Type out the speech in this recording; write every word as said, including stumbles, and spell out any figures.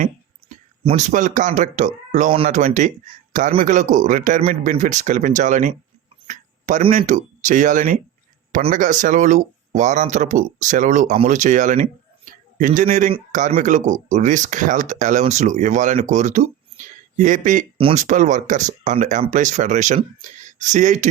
Municipal కాంట్రాక్టులో ఉన్నటువంటి కార్మికులకు retirement benefits కల్పించాలని, పర్మనెంట్ చేయాలని, పండగ సెలవులు, వారాంతరపు సెలవులు అమలు చేయాలని, ఇంజనీరింగ్ కార్మికులకు రిస్క్ హెల్త్ అలవెన్స్లు ఇవ్వాలని కోరుతూ A P Municipal Workers and Employees Federation C I T.